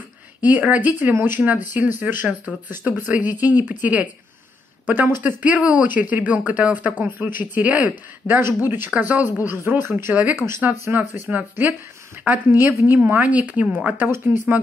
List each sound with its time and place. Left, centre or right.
0.4 s speech: centre